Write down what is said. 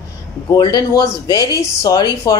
Golden was very sorry for